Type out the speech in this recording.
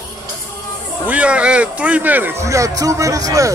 We are at 3 minutes. You got 2 minutes left.